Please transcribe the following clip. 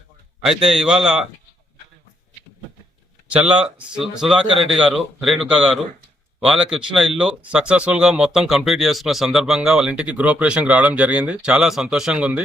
అయితే ఇవాళ చల్లా సుధాకర్ రెడ్డి గారు, రేణుక గారు వాళ్ళకి వచ్చిన ఇల్లు సక్సెస్ఫుల్ గా మొత్తం కంప్లీట్ చేసుకున్న సందర్భంగా వాళ్ళ ఇంటికి గృహప్రవేశం రావడం జరిగింది. చాలా సంతోషంగా ఉంది.